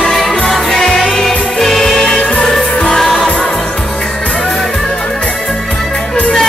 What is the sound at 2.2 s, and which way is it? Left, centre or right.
Music, left.